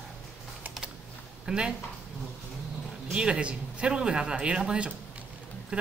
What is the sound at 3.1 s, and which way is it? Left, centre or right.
Speech, centre.